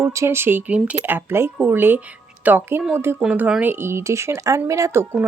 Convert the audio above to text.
করছেন সেই ক্রিমটি অ্যাপ্লাই করলে ত্বকের মধ্যে কোনো ধরনের ইরিটেশন আনবে না তো, কোনো